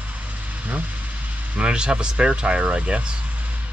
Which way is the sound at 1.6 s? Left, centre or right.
Right.